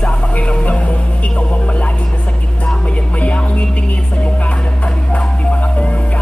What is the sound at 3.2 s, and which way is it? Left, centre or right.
Music, left.